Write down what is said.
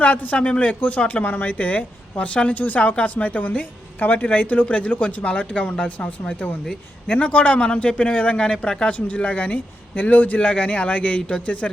రాత్రి సమయంలో ఎక్కువ చోట్ల మనమైతే వర్షాలను చూసే అవకాశం అయితే ఉంది. కాబట్టి రైతులు, ప్రజలు కొంచెం అలర్ట్గా ఉండాల్సిన అవసరం అయితే ఉంది. నిన్న కూడా మనం చెప్పిన విధంగానే ప్రకాశం జిల్లా కానీ, నెల్లూరు జిల్లా కానీ, అలాగే ఇటు వచ్చేసరికి.